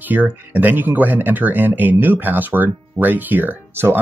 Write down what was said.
here, and then you can go ahead and enter in a new password right here. So